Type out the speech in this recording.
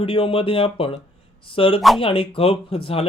व्हिडिओमध्ये आपण सर्दी आणि कफ झाल्या.